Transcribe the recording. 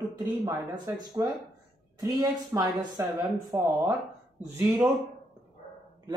To 3 minus x square, 3x minus 7 for 0.